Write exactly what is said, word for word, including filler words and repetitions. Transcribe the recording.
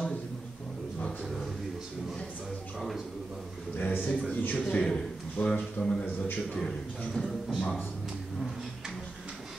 Звати Гордій Василь Іванович, дай йому каву і заведу до мене в кабінет. десять і чотири. Микола Іванович питав мене за чотири. Макс.